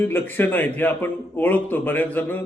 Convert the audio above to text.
लक्षणं आहेत हे आपण ओळखतो. बऱ्याच जण.